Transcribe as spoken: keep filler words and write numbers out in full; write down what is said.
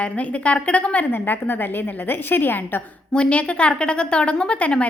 ഇത് കർക്കിടക മരുന്ന് ഉണ്ടാക്കുന്നതല്ലേ എന്നുള്ളത് ശരിയാണ് കേട്ടോ. മുന്നേയൊക്കെ കർക്കിടകം തുടങ്ങുമ്പോൾ തന്നെ.